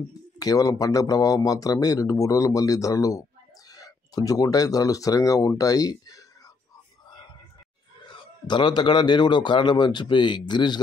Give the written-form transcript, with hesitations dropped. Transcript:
కేవలం పండగ ప్రభావం మాత్రమే. 2-3 రోజులు మళ్ళీ ధరలు పుంజుకుంటాయి, ధరలు స్థిరంగా ఉంటాయి. ధరలు తగ్గడం నేను కూడా ఒక కారణం అని చెప్పి గిరీష్.